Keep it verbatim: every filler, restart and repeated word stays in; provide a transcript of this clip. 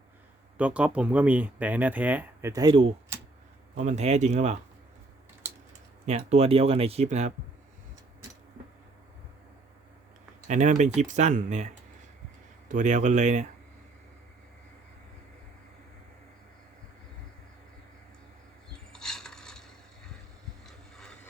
ตัวก๊อปผมก็มีแต่อันเนี้ยแท้เดี๋ยวจะให้ดู ว่ามันแท้จริงหรือเปล่า เนี่ยตัวเดียวกันในคลิปนะครับ อันนี้มันเป็นคลิปสั้นเนี่ย ตัวเดียวกันเลยเนี่ย